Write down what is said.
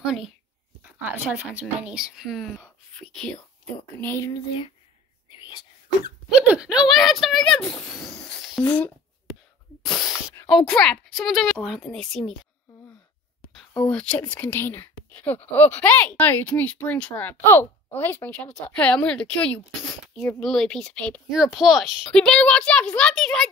Honey. Alright, let's try to find some minis. Free kill. Throw a grenade into there. There he is. What the? No, I had start again! Oh crap! Someone's over. Oh, I don't think they see me. Oh, let's check this container. Oh, hey! Hey, it's me, Springtrap. Oh, hey, Springtrap, what's up? Hey, I'm here to kill you. You're literally a piece of paper. You're a plush. You better watch out, because Lefty's right.